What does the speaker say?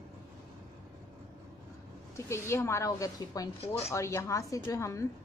ठीक है, ये हमारा हो गया 3.4। और यहाँ से जो हम